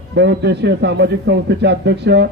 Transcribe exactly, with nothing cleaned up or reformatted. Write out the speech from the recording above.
बहुउद्देशीय सामाजिक संस्थेचे अध्यक्ष.